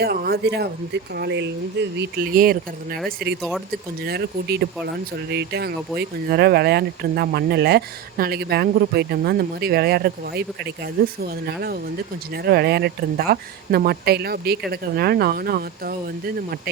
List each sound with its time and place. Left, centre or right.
0.0 s speech: right